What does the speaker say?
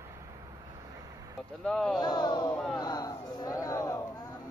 اللهم.